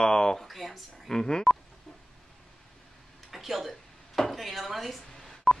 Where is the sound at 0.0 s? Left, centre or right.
Centre.